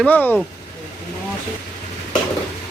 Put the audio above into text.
Mo.